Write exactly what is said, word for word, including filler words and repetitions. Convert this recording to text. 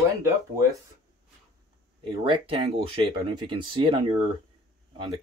End up with a rectangle shape. I don't know if you can see it on your on the